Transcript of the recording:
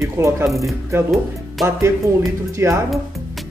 E colocar no liquidificador, bater com 1 litro de água.